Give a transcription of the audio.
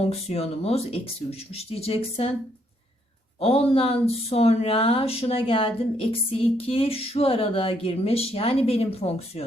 Fonksiyonumuz eksi 3'müş diyeceksin. Ondan sonra şuna geldim. Eksi 2 şu aralığa girmiş. Yani benim fonksiyonum.